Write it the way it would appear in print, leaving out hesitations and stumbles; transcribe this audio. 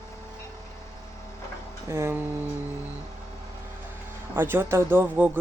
А чого так довго?